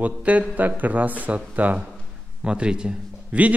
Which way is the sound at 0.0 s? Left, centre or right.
Right.